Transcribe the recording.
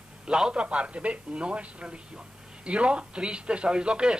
La otra parte B no es religión. Y lo triste, ¿sabéis lo que es?